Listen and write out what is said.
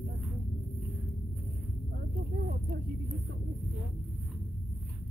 Ale to było coś i widzisz, to uschło.